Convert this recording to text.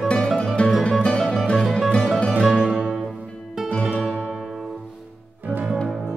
(no speech)